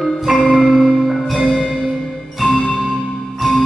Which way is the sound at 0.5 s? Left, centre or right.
Centre.